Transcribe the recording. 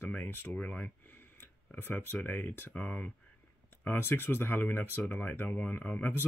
The main storyline for episode 8. 6 was the Halloween episode. I like that one. Episode